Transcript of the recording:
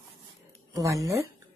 1.